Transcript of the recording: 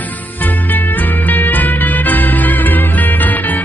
(no speech)